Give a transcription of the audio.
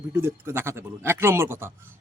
Video দেখাতে বলুন, এক নম্বর কথা।